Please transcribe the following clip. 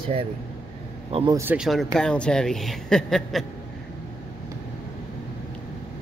Heavy. Almost 600 pounds heavy.